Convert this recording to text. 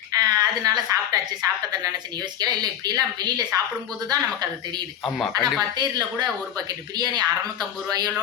அதனால சாப்பிட்டாச்சு. சாப்பிட்டதை நினைச்சு யோசிக்கல. இல்லை, இப்படியெல்லாம் வெளியில சாப்பிடும்போது தான் நமக்கு அது தெரியுது. ஆனா பத்தேரில கூட ஒரு பக்கெட் பிரியாணி 650 ரூபாயோட.